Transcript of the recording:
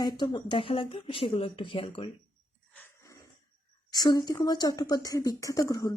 সাহিত্য দেখা লাগবে, আমরা সেগুলো একটু খেয়াল করি। সুনীতি কুমার চট্টোপাধ্যায়ের বিখ্যাত গ্রন্থ।